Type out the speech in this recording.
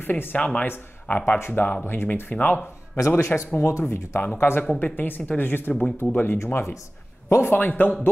Diferenciar mais a parte do rendimento final, mas eu vou deixar isso para um outro vídeo, tá? No caso é competência, então eles distribuem tudo ali de uma vez. Vamos falar então do